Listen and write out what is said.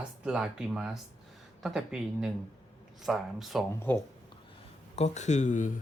ลากริมัส ตั้งแต่ปี 1326 ก็คือ